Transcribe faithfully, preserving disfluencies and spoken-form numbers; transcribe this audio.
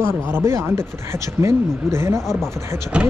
ظهر العربية عندك فتحات شكمان موجودة هنا، أربع فتحات شكمان.